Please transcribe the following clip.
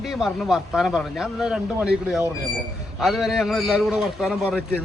പറഞ്ഞ് വർത്താനം പറഞ്ഞു. ഞാൻ ഇന്നലെ 2 മണിക്കൂർ ഞാൻ ഉറങ്ങിയപ്പോൾ അതുവരെ ഞങ്ങൾ എല്ലാവരും കൂടെ വർത്താനം പറഞ്ഞിരിക്കുന്നു.